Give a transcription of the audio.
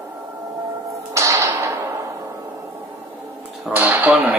அப்பா.